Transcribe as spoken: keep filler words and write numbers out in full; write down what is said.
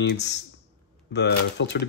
Needs the filter to